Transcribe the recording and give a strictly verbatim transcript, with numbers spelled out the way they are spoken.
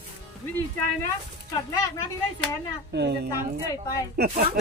วิดีใจนะช็อตแรกนะที่ได้แสนนะเดี๋ยวจะตามเจ้ยไป